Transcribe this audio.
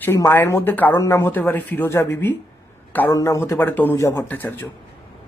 সেই মায়ের মধ্যে কারোর নাম হতে পারে ফিরোজা বিবি, কারোর নাম হতে পারে তনুজা ভট্টাচার্য।